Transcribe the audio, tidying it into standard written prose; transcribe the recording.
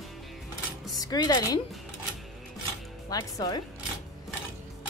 Screw that in, like so.